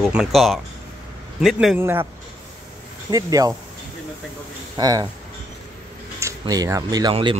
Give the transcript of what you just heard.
มันก็ นิดนึงนะครับ นิดเดียว นี่นะครับมีรองริม